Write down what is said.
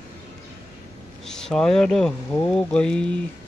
शायद हो गई।